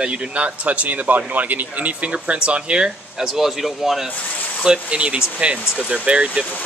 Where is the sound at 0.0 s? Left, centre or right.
Right.